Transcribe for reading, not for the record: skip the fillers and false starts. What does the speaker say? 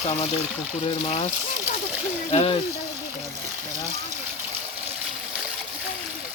আমাদের পুকুরের মাছ। এই,।